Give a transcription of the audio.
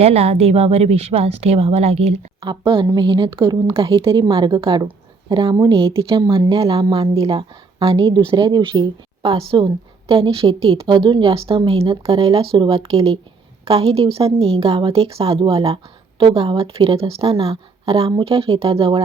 आपल्याला देवावर विश्वास ठेवावा लागेल. आपण मेहनत करून काहीतरी मार्ग काढू. रामूने तिच्या म्हणण्याला मान दिला आणि दुसऱ्या दिवशी पासून त्याने शेतीत अजून जास्त मेहनत करायला सुरुवात केली. काही दिवसांनी गावात एक साधू आला. तो गावात फिरत असताना रामूच्या शेताजवळ.